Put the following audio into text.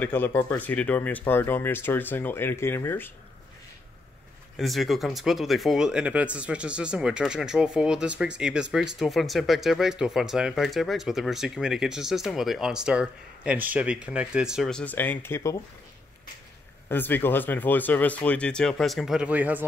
Color bumpers, heated door mirrors, power door mirrors, turn signal indicator mirrors. And this vehicle comes equipped with a four-wheel independent suspension system with traction control, four-wheel disc brakes, ABS brakes, dual front impact airbags, dual front side impact airbags, with emergency communication system with a OnStar and Chevy connected services and capable. And this vehicle has been fully serviced, fully detailed, priced competitively, has